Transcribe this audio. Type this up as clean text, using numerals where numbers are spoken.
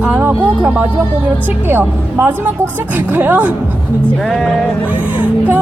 안 하고 그냥 마지막 곡으로 칠게요. 마지막 곡 시작할까요? 네. 그럼.